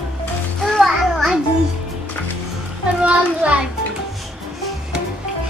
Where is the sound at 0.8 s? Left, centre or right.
Centre.